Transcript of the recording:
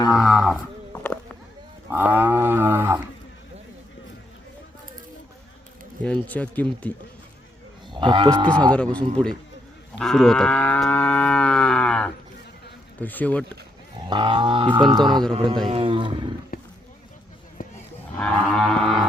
यांच्या किमती ह्या 35,000पासून पुढे सुरू होतात, तर शेवट ही 55,000पर्यंत आहे.